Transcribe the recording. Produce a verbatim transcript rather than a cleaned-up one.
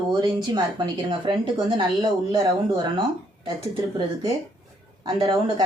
ஒரு inch mark பண்ணிக்கிறோங்க. ஃப்ரண்ட்டுக்கு வந்து நல்லா உள்ள ரவுண்டு வரணும் தச்சு திருப்புறதுக்கு. அந்த ரவுண்டை.